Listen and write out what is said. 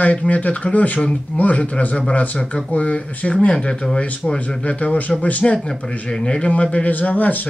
Метод ключ, он может разобраться, какой сегмент этого использовать для того, чтобы снять напряжение или мобилизоваться.